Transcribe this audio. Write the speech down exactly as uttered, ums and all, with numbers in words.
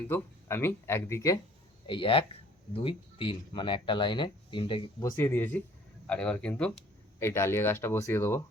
কিন্তু আমি একদিকে এই এক দুই তিন, মানে একটা লাইনে তিনটে বসিয়ে দিয়েছি। আর এবার কিন্তু এই ডালিয়া গাছটা বসিয়ে দেবো।